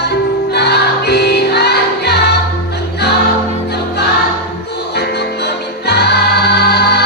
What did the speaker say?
Tapi hanya Engkau tempatku untuk meminta.